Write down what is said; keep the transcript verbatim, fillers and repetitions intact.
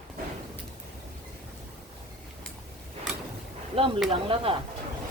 เริ่มเหลืองแล้วค่ะ